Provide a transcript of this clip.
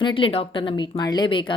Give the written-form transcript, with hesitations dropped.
Definitely ಡಾಕ್ಟರ್ನ meet ಮಾಡಲೇಬೇಕಾಗುತ್ತೆ.